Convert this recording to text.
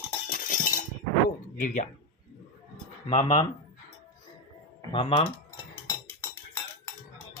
ओ गिर गया। मामाम मामाम।